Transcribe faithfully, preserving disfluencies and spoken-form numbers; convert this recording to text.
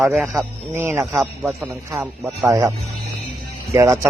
ด้วยนะครับ นี่นะครับ วัดฝั่งตรงข้ามวัดไปครับ เดี๋ยวเราจะ